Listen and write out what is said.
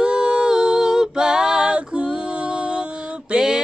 Pakupe.